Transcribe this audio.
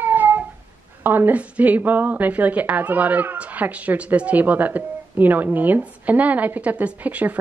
On this table, and I feel like it adds a lot of texture to this table that it needs. And then I picked up this picture